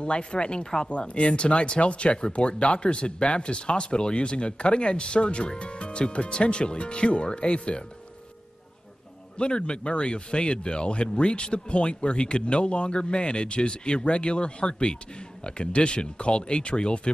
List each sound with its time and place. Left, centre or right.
0.0 s speech: left
9.4 s speech: left